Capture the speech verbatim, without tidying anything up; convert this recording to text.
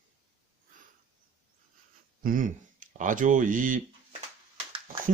음, 아주 이.